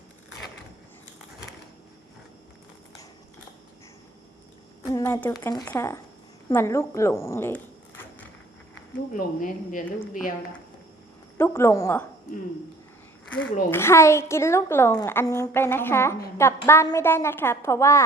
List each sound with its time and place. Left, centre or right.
4.9 s speech: centre
8.7 s speech: left
11.3 s a woman's voice: centre
13.7 s a woman's voice: centre